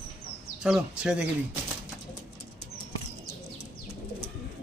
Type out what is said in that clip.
চলো ছেড়ে দেখে দিই।